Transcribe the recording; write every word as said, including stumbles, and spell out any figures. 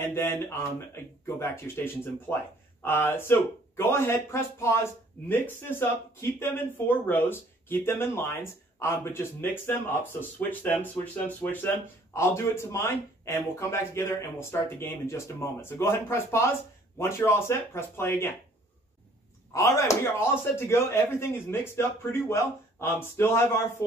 And then um, go back to your stations and play. Uh, so go ahead, press pause, mix this up, keep them in four rows, keep them in lines, um, but just mix them up. So switch them, switch them, switch them. I'll do it to mine, and we'll come back together and we'll start the game in just a moment. So go ahead and press pause. Once you're all set, press play again. All right, we are all set to go. Everything is mixed up pretty well. Um, still have our four.